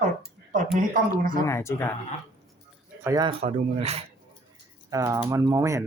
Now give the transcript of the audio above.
เปิดมือให้กล้องดูนะครับ นี่ไงจีการ์ด ขออนุญาตขอดูมือหน่อยมันมองไม่เห็น